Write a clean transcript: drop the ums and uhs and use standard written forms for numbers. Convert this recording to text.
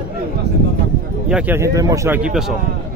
E aqui a gente vai mostrar aqui, pessoal.